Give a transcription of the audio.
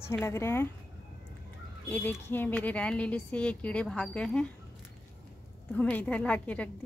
अच्छे लग रहे हैं। ये देखिए मेरे रैन लिली से ये कीड़े भाग गए हैं, तो मैं इधर ला के रख दी।